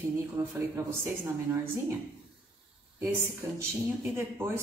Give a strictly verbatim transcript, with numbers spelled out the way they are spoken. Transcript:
Definir, como eu falei pra vocês, na menorzinha, esse cantinho e depois